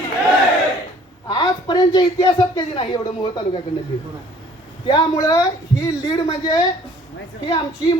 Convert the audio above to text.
आजपर्यंतच्या इतिहासात कधी नाही एवढं मोहोळ तालुक्याकडनं लीड. त्यामुळं ही लीड म्हणजे ही आमची.